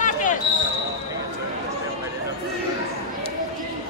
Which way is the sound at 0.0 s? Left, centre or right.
Left.